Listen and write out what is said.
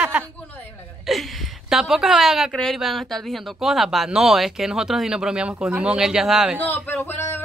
Ninguno de ellos le agradezco. Tampoco se vayan a creer y van a estar diciendo cosas, va. No, es que nosotros sí nos bromeamos con Simón, él ya sabe. No, pero fuera de